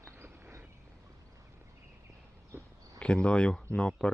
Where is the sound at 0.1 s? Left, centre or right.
Right.